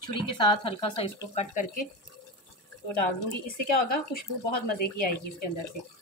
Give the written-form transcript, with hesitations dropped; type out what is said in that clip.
छुरी के साथ हल्का सा इसको कट करके तो डाल दूँगी। इससे क्या होगा, खुशबू बहुत मज़े की आएगी इसके अंदर से।